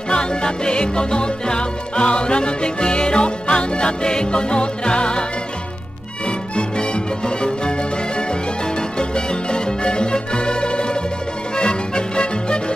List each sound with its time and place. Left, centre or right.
0.1 s music: left
6.2 s music: left
8.9 s music: left